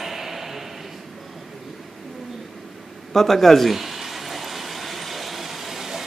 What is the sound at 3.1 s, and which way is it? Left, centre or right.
Speech, centre.